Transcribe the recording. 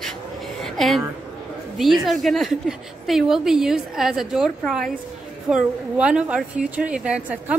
And these are gonna, they will be used as a door prize for one of our future events that come.